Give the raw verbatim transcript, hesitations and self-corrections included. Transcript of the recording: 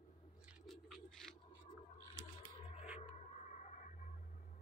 (no speech)